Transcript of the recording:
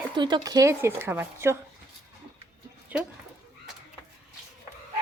তুই তো খেয়েছিস খাবার, চো চো।